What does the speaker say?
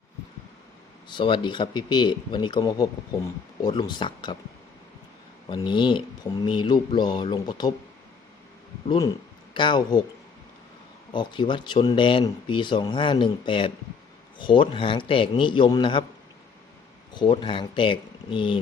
สวัสดีครับพี่ๆ วันนี้ก็มาพบกับผมโอ๊ตลุมศักดิ์ครับ วันนี้ผมมีรูปหล่อหลวงพ่อทบ รุ่น 96 ออกที่วัดชนแดนปี 2518 โค้ดหางแตกนิยมนะครับ โค้ดหางแตกนี่